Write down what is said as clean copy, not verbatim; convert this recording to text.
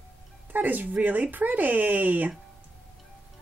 That is really pretty.